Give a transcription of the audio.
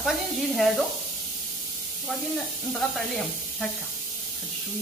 غادي نجي لهادو وغادي نضغط عليهم هكا. واحد شوية.